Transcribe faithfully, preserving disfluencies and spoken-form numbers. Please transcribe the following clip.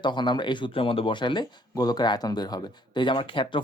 তখন আমরা এই সূত্রের মধ্যে বসাইলে গোলকের আয়তন বের হবে। তো এই যে আমার ক্ষেত্র।